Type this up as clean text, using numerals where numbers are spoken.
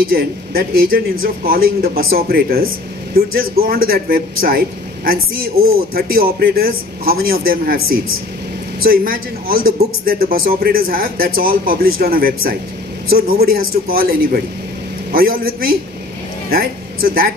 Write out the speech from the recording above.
Agent, that agent, instead of calling the bus operators, to just go onto that website and see, oh, 30 operators, how many of them have seats? So imagine all the books that the bus operators have, that's all published on a website. So nobody has to call anybody. Are you all with me? Right? So that